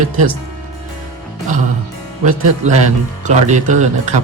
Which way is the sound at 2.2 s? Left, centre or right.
Centre.